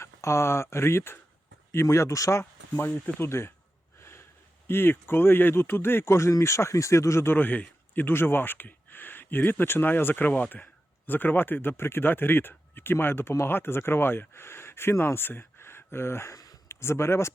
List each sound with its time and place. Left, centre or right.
0.0 s speech: left
2.4 s speech: left